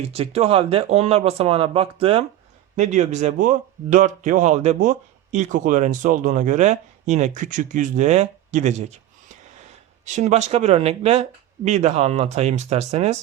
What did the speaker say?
Gidecekti. O halde onlar basamağına baktım. Ne diyor bize bu? 4 diyor. O halde bu ilkokul öğrencisi olduğuna göre yine küçük yüzlüğe gidecek. Şimdi başka bir örnekle bir daha anlatayım isterseniz.